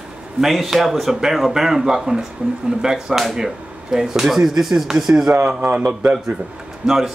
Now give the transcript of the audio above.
Main shaft with a bearing block on the back side here. Okay. So this is not belt driven. No, this